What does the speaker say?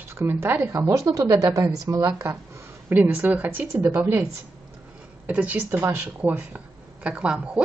В комментариях, а можно туда добавить молока? Блин, если вы хотите, добавляйте. Это чисто ваше кофе. Как вам хочется.